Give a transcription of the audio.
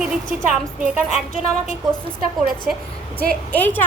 দিচ্ছি চার্মস নিয়ে, কারণ একজন আমাকে এই কোশ্চেন্সটা করেছে যে এই।